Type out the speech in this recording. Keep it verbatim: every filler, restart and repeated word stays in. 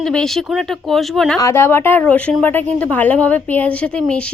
কিন্তু বেশিক্ষণ একটা কষবো না। আদা বাটা আর রসুন বাটা কিন্তু ভালোভাবে পেঁয়াজের সাথে মিশিয়ে।